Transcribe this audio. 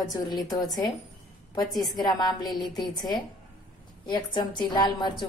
ખજૂર લીધો છે, 25 ગ્રામ આંબલી લીધી છે, 1 ચમચી લાલ મરચું.